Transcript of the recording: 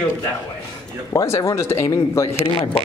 Go that way. Yep. Why is everyone just aiming, like hitting my butt?